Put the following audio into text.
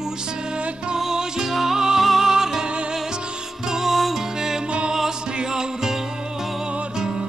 Puse collares con gemas de aurora.